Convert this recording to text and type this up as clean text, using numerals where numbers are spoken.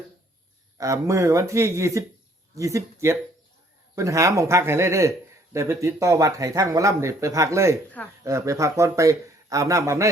มื้อวันที่ 20 27เพิ่นหาหม่องพักให้เลยเด้ได้ไปติดต่อวัดให้ทางหมอลำเนี่ยไปพักเลย ค่ะ เออไปพักผ่อนไปอาบน้ำอาบใน